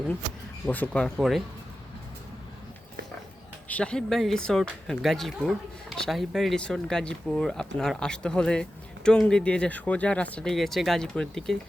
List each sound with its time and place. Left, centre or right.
0.6 s speech: centre
3.7 s speech: centre
4.1 s speech: centre
10.5 s speech: centre